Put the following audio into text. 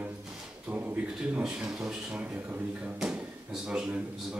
tą obiektywną świętością, jaka wynika z